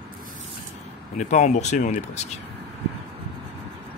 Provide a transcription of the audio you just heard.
On n'est pas remboursé, mais on est presque.